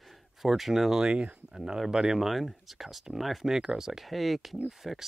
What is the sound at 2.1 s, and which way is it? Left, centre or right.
Speech, centre.